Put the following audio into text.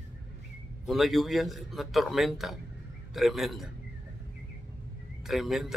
Una lluvia, una tormenta tremenda. Tremenda.